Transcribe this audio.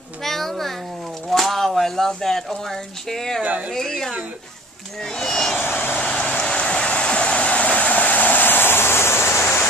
Velma. Oh, wow, I love that orange hair. Hey, That is very cute. There you go.